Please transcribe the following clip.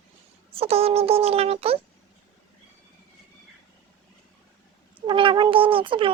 সেটাই আমি দিয়ে নিলাম এতে, এবং লবণ দিয়ে নিয়েছি। ভালো।